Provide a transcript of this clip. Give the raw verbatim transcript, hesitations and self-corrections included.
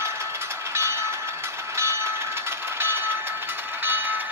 (no speech)